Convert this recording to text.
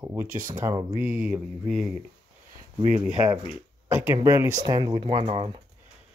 Which is kind of really, really, really heavy. I can barely stand with one arm.